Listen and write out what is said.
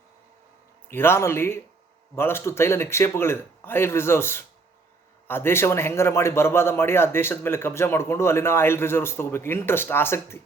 ಇರಾನಲ್ಲಿ ಭಾಳಷ್ಟು ತೈಲ ನಿಕ್ಷೇಪಗಳಿದೆ, oil reserves. ಆ ದೇಶವನ್ನು ಹೆಂಗಾರ ಮಾಡಿ ಬರ್ಬಾದ ಮಾಡಿ ಆ ದೇಶದ ಮೇಲೆ ಕಬ್ಜಾ ಮಾಡಿಕೊಂಡು ಅಲ್ಲಿನ ಆಯಿಲ್ ರಿಸರ್ವ್ಸ್ ತೊಗೋಬೇಕು. ಇಂಟ್ರೆಸ್ಟ್, ಆಸಕ್ತಿ.